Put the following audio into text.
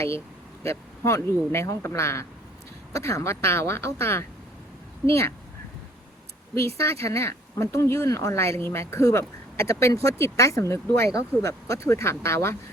แบบห้องอยู่ในห้องตำรา ก็ถามว่าตาว่าเอ้าตา เนี่ย วีซ่าฉันเนี่ยมันต้องยื่นออนไลน์อะไรอย่างงี้ไหมคือแบบอาจจะเป็นเพราะจิตใต้สำนึกด้วยก็คือแบบก็คือถามตาว่า